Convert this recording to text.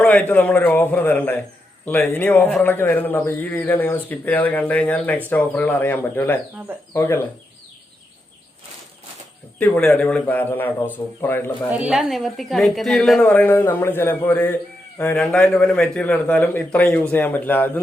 ആയിട്ട് നമ്മളൊരു ഓഫർ തരണ്ടേ, അല്ലേ? ഇനി ഓഫറുകളൊക്കെ വരുന്നുണ്ട്. അപ്പൊ ഈ വീഡിയോ നിങ്ങൾ സ്കിപ്പ് ചെയ്യാതെ കണ്ടു കഴിഞ്ഞാൽ നെക്സ്റ്റ് ഓഫറുകൾ അറിയാൻ പറ്റും, അല്ലേ? ഓക്കെ അല്ലേ? അടിപൊളി അടിപൊളി പാറ്റേൺ ആട്ടോ. സൂപ്പർ ആയിട്ടുള്ള പാറ്റേൺ. എല്ലാം നിവർത്തി. മെറ്റീരിയൽ എന്ന് പറയുന്നത് നമ്മൾ ചിലപ്പോ ഒരു 2000 രൂപ മെറ്റീരിയൽ എടുത്താലും ഇത്രയും യൂസ് ചെയ്യാൻ പറ്റില്ല. ഇത്.